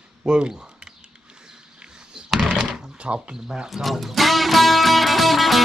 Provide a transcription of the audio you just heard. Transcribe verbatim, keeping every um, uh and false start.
Whoa. I'm talking about doggone.